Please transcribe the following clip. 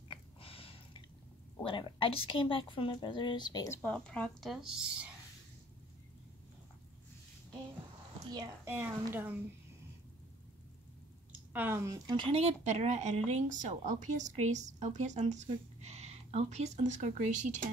Whatever. I just came back from my brother's baseball practice. And yeah, and I'm trying to get better at editing, so LPS Grace, LPS underscore Gracie 10.